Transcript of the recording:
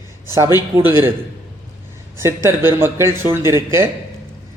சபை கூடுகிறது. சித்தர் பெருமக்கள் சூழ்ந்திருக்க.